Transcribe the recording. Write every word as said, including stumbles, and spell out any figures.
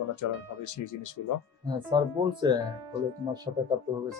চলন হবে সেই জিনিসগুলো? হ্যাঁ স্যার বলছে, বলে তোমার সাঁতার কাটতে হবে।